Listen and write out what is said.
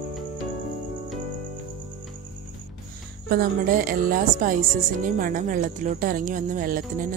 അപ്പോൾ നമ്മുടെ എല്ലാ സ്പൈസസിന്റെയും മണം വെള്ളത്തിലോട്ട് ഇറങ്ങി വന്ന് വെള്ളത്തിന് തന്നെ